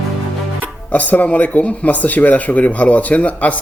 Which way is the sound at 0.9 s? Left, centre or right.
Left.